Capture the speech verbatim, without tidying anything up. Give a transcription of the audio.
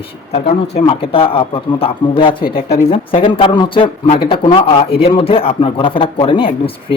তার কারণ হচ্ছে মার্কেটটা প্রথমত আপ মুভে আছে, এটা একটা রিজন। সেকেন্ড কারণ হচ্ছে মার্কেটটা কোনো এরিয়ার মধ্যে আপনার ঘোরাফেরা করেনি, একদম।